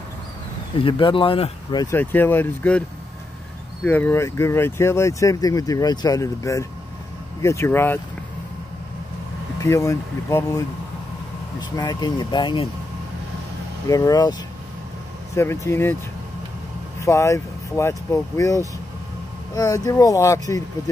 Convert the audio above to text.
Is your bed liner. Right side taillight is good. You have a good right taillight. Same thing with the right side of the bed. You get your rot, you're peeling, you're bubbling, you're smacking, you're banging, whatever else. 17-inch, 5 flat spoke wheels. They're all oxied, but